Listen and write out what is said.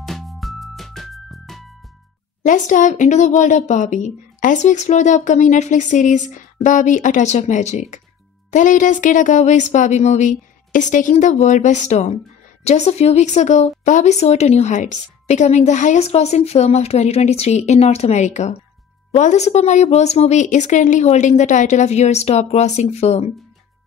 Let's dive into the world of Barbie as we explore the upcoming Netflix series Barbie: A Touch of Magic. The latest Greta Gerwig's Barbie movie is taking the world by storm. Just a few weeks ago, Barbie soared to new heights, becoming the highest-grossing film of 2023 in North America. While the Super Mario Bros. Movie is currently holding the title of year's top-grossing film.